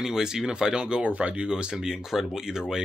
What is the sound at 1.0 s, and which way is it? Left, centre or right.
Speech, right.